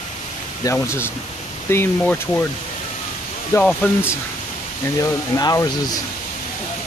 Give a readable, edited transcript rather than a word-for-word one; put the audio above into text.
That one's just themed more toward dolphins, and ours is